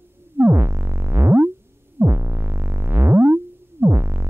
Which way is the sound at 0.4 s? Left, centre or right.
Right.